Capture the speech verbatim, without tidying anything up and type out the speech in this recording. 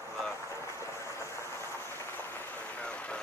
The, we have the